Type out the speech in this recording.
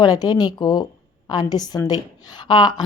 కొలతే నీకు అందిస్తుంది. ఆ.